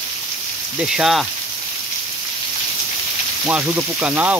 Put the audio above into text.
Deixar uma ajuda pro canal.